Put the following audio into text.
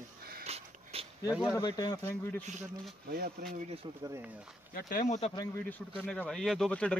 ये कौन सा भाई टाइम है Frank video shoot करने का? भैया prank video shoot कर रहे हैं यार। यार टाइम होता Frank video shoot करने का भाई। ये दो बच्चे डर।